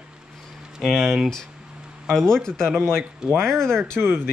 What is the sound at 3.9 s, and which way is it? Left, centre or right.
Speech, right.